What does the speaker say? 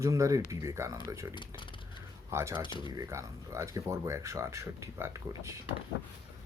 মজুমদারের বিবেকানন্দ চরিত, আচার্য বিবেকানন্দ। আজকে পর্ব 168 পাঠ করছি।